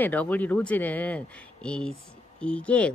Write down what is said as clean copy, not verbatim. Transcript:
러블리 로즈는 이게